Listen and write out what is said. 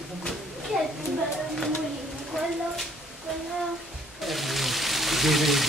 Chi è il più bello dei mulini? Quello.